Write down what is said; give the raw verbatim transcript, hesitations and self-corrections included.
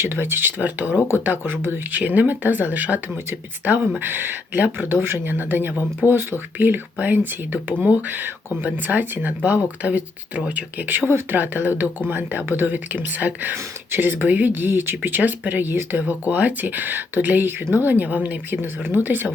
двадцять четвертого року також будуть чинними та залишатимуться підставами для продовження надання вам послуг, пільг, пенсій, допомог, компенсацій, надбавок та відстрочок. Якщо ви втратили документи або довідки МСЕК через бойові дії чи під час переїзду, евакуації, то для їх відновлення вам необхідно звернутися.